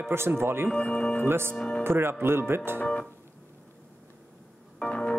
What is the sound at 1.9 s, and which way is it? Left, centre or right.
Speech, right.